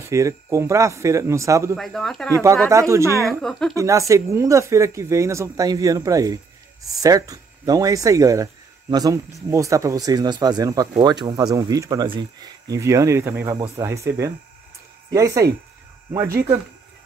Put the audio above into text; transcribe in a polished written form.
Feira, comprar a feira no sábado, Vai dar uma empacotar aí, tudinho. Marco. E na segunda-feira que vem nós vamos estar enviando para ele, certo? Então é isso aí, galera. Nós vamos mostrar para vocês nós fazendo um pacote, vamos fazer um vídeo para nós enviando, ele também vai mostrar recebendo. E é isso aí. Uma dica.